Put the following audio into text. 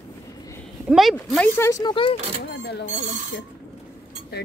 May size mo kayo? Wala, dalawa lang siya.